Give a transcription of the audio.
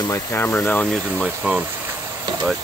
My camera now, I'm using my phone, but.